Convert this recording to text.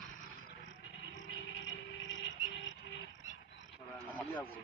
ஐயா.